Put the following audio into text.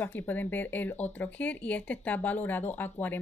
Aquí pueden ver el otro kit y este está valorado a